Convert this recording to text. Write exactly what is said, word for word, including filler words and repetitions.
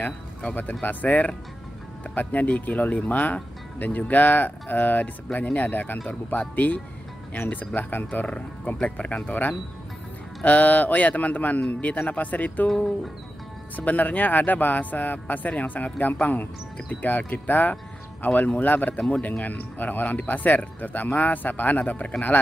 Ya, Kabupaten Paser, tepatnya di Kilo lima, dan juga eh, di sebelahnya ini ada kantor bupati yang di sebelah kantor komplek perkantoran. Eh, oh ya teman-teman, di Tanah Paser itu sebenarnya ada bahasa Paser yang sangat gampang ketika kita awal mula bertemu dengan orang-orang di Paser, terutama sapaan atau perkenalan.